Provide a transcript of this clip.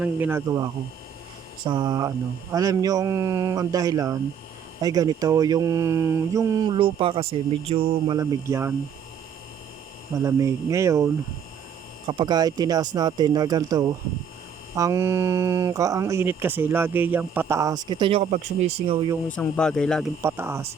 Ang ginagawa ko sa ano. Alam nyo ang dahilan ay ganito, yung lupa kasi medyo malamig yan. Malamig. Ngayon, kapag itinaas natin na ganito, ang init kasi lagi yung pataas. Kita nyo kapag sumisingaw yung isang bagay, laging pataas.